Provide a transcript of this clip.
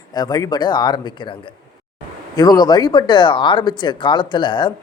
வழிபட ஆரம்பிக்கிறாங்க. இவங்க வழிபட ஆரம்பித்த காலத்தில்.